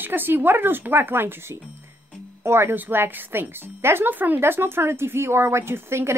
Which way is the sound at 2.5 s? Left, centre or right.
Right.